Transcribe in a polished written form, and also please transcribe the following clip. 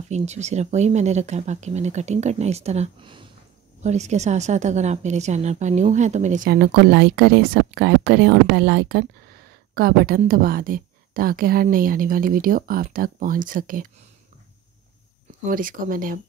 Inch सिर्फ वही मैंने रखा है, बाकी मैंने कटिंग करना है इस तरह। और इसके साथ साथ अगर आप मेरे चैनल पर न्यू हैं तो मेरे चैनल को लाइक करें, सब्सक्राइब करें और बेल आइकन का बटन दबा दें ताकि हर नई आने वाली वीडियो आप तक पहुंच सके। और इसको मैंने अब